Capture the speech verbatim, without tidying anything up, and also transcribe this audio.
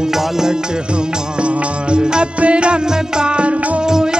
बालक हमार। अपरम पार हो।